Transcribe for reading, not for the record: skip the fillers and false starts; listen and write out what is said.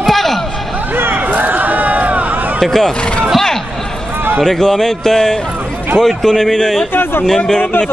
Пада! Така. Регламента е, който не мине, не.